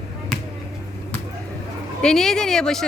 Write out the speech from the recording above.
Deneye deneye başarı.